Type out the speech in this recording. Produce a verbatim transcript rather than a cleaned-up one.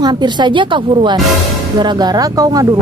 Hampir saja kau huruan. Gara-gara kau ngadu.